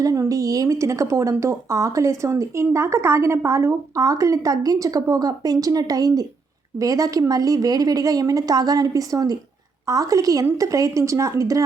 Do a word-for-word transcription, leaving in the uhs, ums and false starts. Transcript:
నుండి ఏమీ తినకపోవడంతో ఆకలేస్తోంది. ఇందాక తాగిన పాలు ఆకలిని తగ్గించకపోగా పెంచినట్టయింది. వేదాకి మళ్ళీ వేడివేడిగా ఏమైనా తాగాలనిపిస్తోంది. ఆకలికి ఎంత ప్రయత్నించినా నిద్ర.